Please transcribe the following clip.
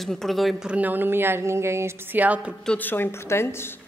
Me perdoem por não nomear ninguém em especial, porque todos são importantes.